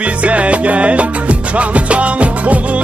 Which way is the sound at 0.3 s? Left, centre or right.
Right.